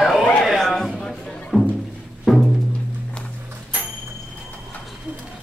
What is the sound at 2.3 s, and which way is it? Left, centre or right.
Music, centre.